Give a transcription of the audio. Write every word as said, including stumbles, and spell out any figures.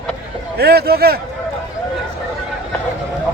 ए दोघं.